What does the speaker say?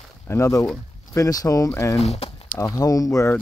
Another finished home and a home where